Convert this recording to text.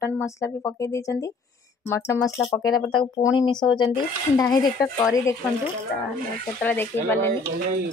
ମସଲା ବି ପକାଇ ଦେଇଛନ୍ତି। ମଟନ୍ ମସଲା ପକାଇଲା ପରେ ତାକୁ ପୁଣି ମିଶାଉଛନ୍ତି। ଡାଇରେକ୍ଟ କରି ଦେଖନ୍ତୁ, ସେତେବେଳେ ଦେଖେଇ ପାରିଲିନି।